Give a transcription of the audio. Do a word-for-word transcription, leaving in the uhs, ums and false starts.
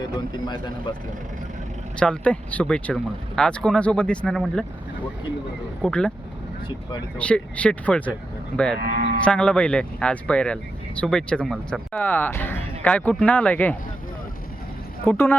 दोन तीन मैदान बसले. चालतंय, शुभेच्छा तुम्हाला. आज कोणासोबत दिसणार म्हटलं? वकील बरोबर. कुठलं? शिटपाडीचा. शे शेटफळचं. बर, चांगला बैल आहे आज पैऱ्याला. शुभेच्छा तुम्हाला. चल, काय कुठनं आलाय काय, कुठून?